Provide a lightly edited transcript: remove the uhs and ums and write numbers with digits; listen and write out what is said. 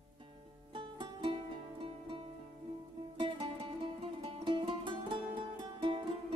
(no speech)